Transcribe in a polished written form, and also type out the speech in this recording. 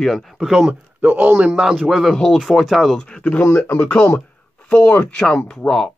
Become the only man to ever hold 4 titles, to become 4 champ Rock.